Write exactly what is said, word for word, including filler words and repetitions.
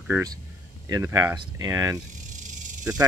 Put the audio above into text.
In the past, and the fact